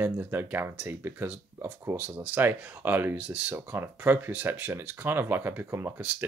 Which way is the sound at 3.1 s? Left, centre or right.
Centre.